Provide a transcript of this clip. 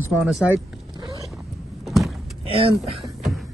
Spawn side. And.